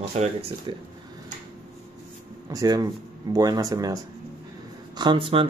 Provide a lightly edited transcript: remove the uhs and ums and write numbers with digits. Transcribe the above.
No sabía que existía. Así de buena se me hace. Huntsman.